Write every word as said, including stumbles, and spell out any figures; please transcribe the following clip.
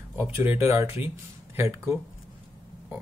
ऑब्चुरेटर artery head को।